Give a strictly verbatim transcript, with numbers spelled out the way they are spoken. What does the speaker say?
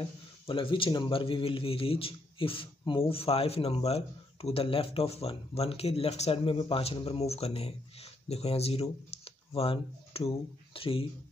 बोला which number we will we reach if move five number to the left of one. One के left side में हमें पाँच number move करने हैं। देखो यहाँ zero one two three.